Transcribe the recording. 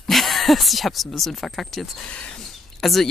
Ich hab's ein bisschen verkackt jetzt. Also.